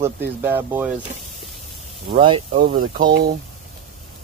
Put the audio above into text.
Flip these bad boys right over the coal.